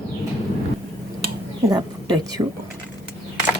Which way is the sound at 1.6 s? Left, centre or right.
Centre.